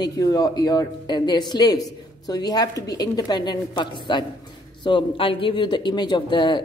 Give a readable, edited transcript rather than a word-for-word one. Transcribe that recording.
Make you their slaves. So we have to be independent in Pakistan. So I'll give you the image of the